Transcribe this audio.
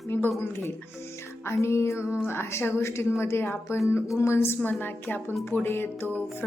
मी बघून घेईल. आणि अशा गोष्टींमध्ये आपण वुमन्स म्हणा की आपण पुढे येतो.